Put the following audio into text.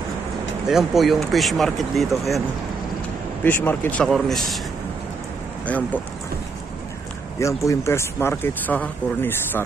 Ayan po yung fish market dito. Ayan. Fish market sa Corniche. Ayan po. Yan po yung first market sa Corniche.